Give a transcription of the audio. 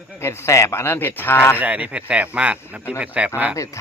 เผ็ดแสบอันนั้นเผ็ดชา ใช่ใช่อันนี้เผ็ดแสบมากน้ำจิ้มเผ็ดแสบมาก อันนั้นเผ็ด